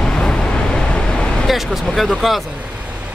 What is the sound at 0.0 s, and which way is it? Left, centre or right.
Vehicle, centre.